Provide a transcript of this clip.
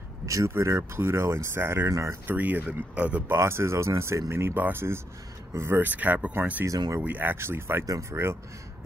Jupiter, Pluto, and Saturn are three of the bosses. I was going to say mini bosses versus Capricorn season, where we actually fight them for real.